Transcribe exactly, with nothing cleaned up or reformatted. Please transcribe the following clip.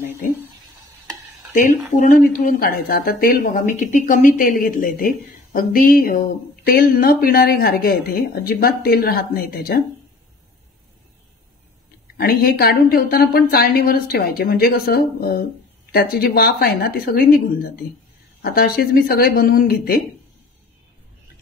ते तेल पूर्ण निथळून काढायचं. आता तेल बघा मी किती कमी तेल घेतलंय ते, अगदी तेल न पिणारे घारगे आहेत हे, अजिबात तेल राहत नाही त्याच्यात. आणि हे काढून ठेवताना पण चाळणीवरच ठेवायचे, म्हणजे कसं त्याची जी वाफ आहे ना ती सगळी निघून जाते. आता असेच मी सगळे बनवून घेते.